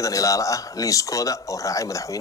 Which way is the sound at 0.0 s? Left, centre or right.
Left.